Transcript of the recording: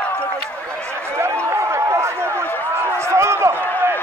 Slow the ball.